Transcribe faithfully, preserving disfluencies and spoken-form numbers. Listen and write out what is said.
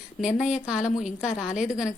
నిర్ణయ కాలము ఇంకా రాలేదు గనుక.